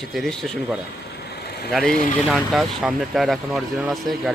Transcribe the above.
Registration করা গাড়ি, engine untouch, সামনের টায়ার এখন অরিজিনাল আছে। গাড়ি।